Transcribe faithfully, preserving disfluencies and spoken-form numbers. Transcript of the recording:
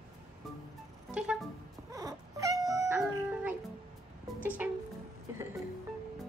じゃじゃん。はーい。じゃじゃん。